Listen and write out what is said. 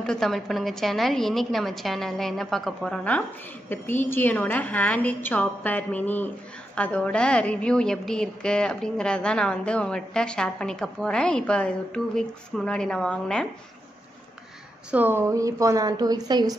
To Tamil பொண்ணுங்க channel. இன்றைக்கி நம்ம சேனலில் என்ன பார்க்க போகிறோன்னா, இந்த பிஜியனோட handy chopper mini அதோட ரிவ்யூ எப்படி இருக்குது அப்படிங்கிறத நான் வந்து உங்கள்கிட்ட ஷேர் பண்ணிக்க போகிறேன். இப்போ இது 2 வீக்ஸ் முன்னாடி நான் வாங்கினேன். ஸோ இப்போ நான் 2 வீக்ஸாக யூஸ்